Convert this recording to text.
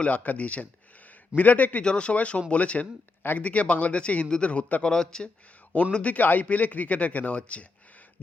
বলে আখ্যা দিয়েছেন। মিরাটে একটি জনসভায় সোম বলেছেন, একদিকে বাংলাদেশে হিন্দুদের হত্যা করা হচ্ছে, অন্যদিকে আইপিএলে ক্রিকেটার কেনা হচ্ছে।